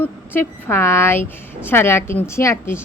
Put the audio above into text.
হচ্ছে প্রায় 8.5 ইঞ্চি 8 ইঞ্চি।